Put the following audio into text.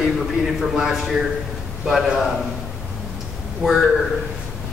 Repeated from last year, but we're